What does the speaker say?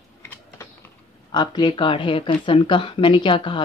आपके लिए कार्ड है सन का। मैंने क्या कहा?